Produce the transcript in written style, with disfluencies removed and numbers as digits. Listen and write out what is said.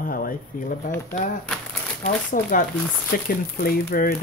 How I feel about that. Also got these chicken flavored.